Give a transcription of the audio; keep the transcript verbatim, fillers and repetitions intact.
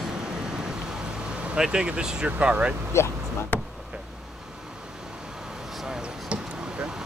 I take it this is your car, right? Yeah, it's mine. Okay. Sorry. Okay.